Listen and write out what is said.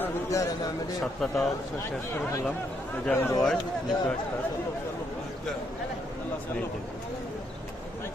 সাতটাটা শেষ করে ফেললাম। এই যে আমার ওয়াইফ নিতু আক্তার, এই যে।